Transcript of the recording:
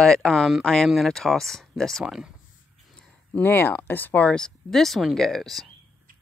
But I am going to toss this one. Now, as far as this one goes,